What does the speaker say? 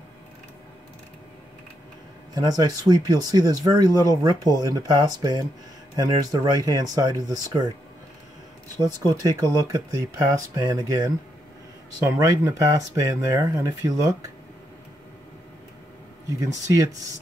And as I sweep, you'll see there's very little ripple in the passband, and there's the right-hand side of the skirt. So let's go take a look at the passband again. So I'm right in the passband there, and if you look, you can see it's